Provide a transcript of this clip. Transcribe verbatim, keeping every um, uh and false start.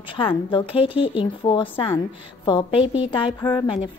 Chuan, located in Foshan, for baby diaper manufacturing.